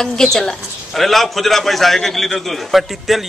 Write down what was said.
गे चलाᱜᱼᱟ। अरे लाओ खुदरा पैसा, 1-1 लीटर दो। पट्टी तेल।